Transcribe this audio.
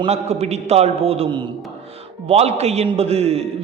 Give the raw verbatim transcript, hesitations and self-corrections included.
உனக்கு பிடித்தால் போதும். வாழ்க்கை என்பது.